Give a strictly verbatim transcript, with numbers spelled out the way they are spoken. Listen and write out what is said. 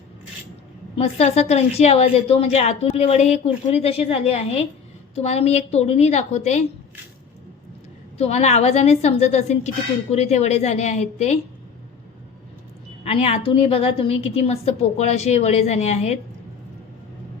मस्त असा क्रंची आवाज येतो, म्हणजे आतून आपले वडे हे कुरकुरीत असे झाले आहे. तुम्हाला मी एक तोडूनही दाखवते. तुम्हाला आवाजानेच समजत असेल किती कुरकुरीत हे वडे झाले आहेत ते. आणि आतूनही बघा तुम्ही किती मस्त पोकळ असे वडे झाले आहेत.